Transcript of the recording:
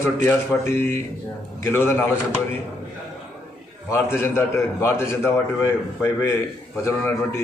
TRS party గెలవదన్న ఆలోచనతో Bharatiya Janata party పై ప్రజలు ఉన్నటువంటి.